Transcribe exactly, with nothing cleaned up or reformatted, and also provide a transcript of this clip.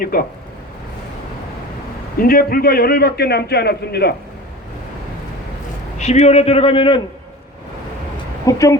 이제 불과 열흘밖에 남지 않았습니다. 십이월에 들어가면은 국정